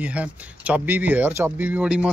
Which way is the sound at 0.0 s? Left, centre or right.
Centre.